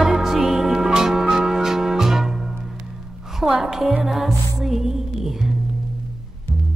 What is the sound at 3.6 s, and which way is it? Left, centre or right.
Speech, centre.